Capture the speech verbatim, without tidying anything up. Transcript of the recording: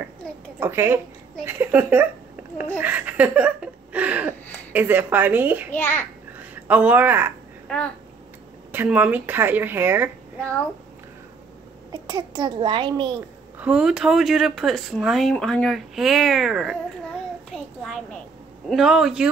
Okay? Is it funny? Yeah. Aurora. Uh. Can mommy cut your hair? No. I took the liming. Who told you to put slime on your hair? I put liming. No, you.